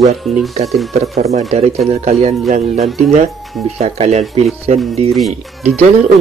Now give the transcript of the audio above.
Buat ningkatin performa dari channel kalian yang nantinya bisa kalian pilih sendiri. Di jalur.